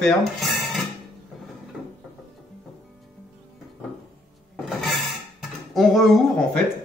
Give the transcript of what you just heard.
Ferme. On rouvre en fait.